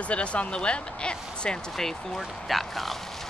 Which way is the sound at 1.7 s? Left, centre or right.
Centre.